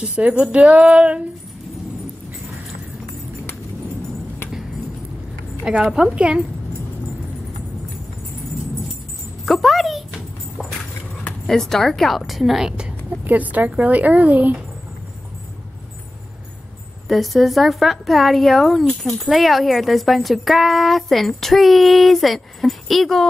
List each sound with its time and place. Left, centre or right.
0.0 s music: centre
0.3 s music: centre
0.6 s music: centre
5.6 s music: centre
9.5 s speech: centre
11.4 s speech: centre
13.2 s a woman's voice: right
17.1 s speech: centre